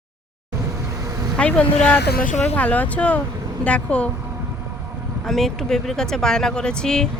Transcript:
High বন্ধুরা, তোমরা সবাই ভালো আছো? দেখো আমি একটু বেবির কাছে বায়না করেছি।